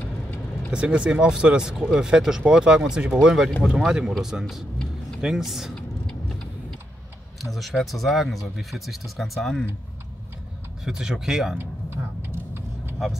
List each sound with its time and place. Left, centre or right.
0.0 s vehicle: left
0.7 s speech: centre
5.8 s vehicle: centre
7.5 s speech: centre
10.8 s speech: centre